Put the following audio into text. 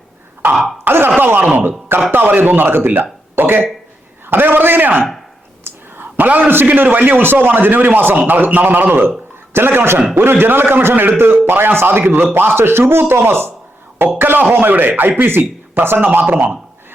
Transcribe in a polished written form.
അത് കർത്താവ് കാണുന്നുണ്ട്. കർത്താവ് അറിയുന്നൊന്നും നടക്കത്തില്ല. ഓക്കെ, അദ്ദേഹം പറഞ്ഞത് എങ്ങനെയാണ്? മലയാളം ഡിസ്ട്രിക്റ്റിന്റെ ഒരു വലിയ ഉത്സവമാണ് ജനുവരി മാസം നടന്നത്. ജനറൽ കമ്മീഷൻ, ഒരു ജനറൽ കമ്മീഷൻ എടുത്ത് പറയാൻ സാധിക്കുന്നത് പാസ്റ്റർ ഷിബു തോമസ് ഒക്കലോഹോമയുടെ IPC പ്രസംഗം മാത്രമാണ്.